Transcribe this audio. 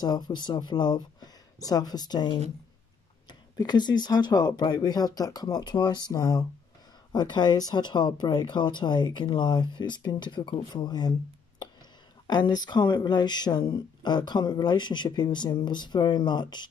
With self-love, self-esteem. Because he's had heartbreak. We had that come up twice now. Okay, he's had heartbreak, heartache in life. It's been difficult for him. And this karmic relationship he was in was very much